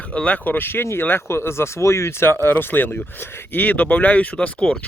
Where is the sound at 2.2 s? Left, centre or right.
Left.